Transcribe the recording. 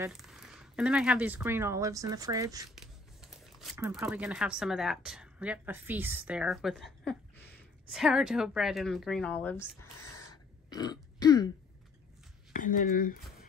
And then I have these green olives in the fridge. I'm probably going to have some of that. Yep, a feast there with sourdough bread and green olives. And then